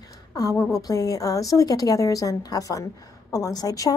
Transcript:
where we'll play silly get-togethers and have fun alongside chat.